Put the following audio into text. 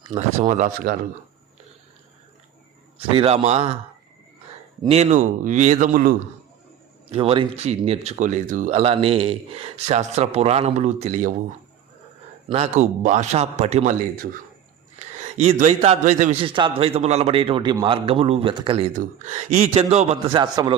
నరసింహదాసు గారు, శ్రీరామ, నేను వేదములు వివరించి నేర్చుకోలేదు, అలానే శాస్త్ర పురాణములు తెలియవు, నాకు భాషా పటిమ లేదు, ఈ ద్వైతాద్వైత విశిష్టాద్వైతములు అనబడేటువంటి మార్గములు వెతకలేదు, ఈ ఛందోబద్ధ శాస్త్రములు.